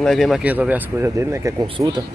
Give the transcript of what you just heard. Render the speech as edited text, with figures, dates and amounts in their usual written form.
Nós viemos aqui resolver as coisas dele, né? Que é consulta.